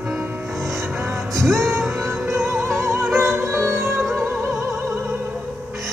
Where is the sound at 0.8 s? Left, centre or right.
Right.